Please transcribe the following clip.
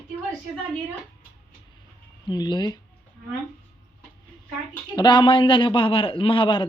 किती वर्ष झाली ना? लय. हा? काय ते? रामायण झालं, महाभारत. महाभारत.